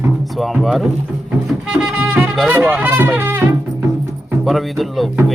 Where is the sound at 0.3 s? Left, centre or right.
Centre.